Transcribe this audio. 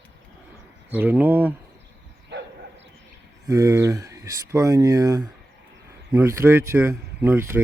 Рено, Іспанія, 03 03.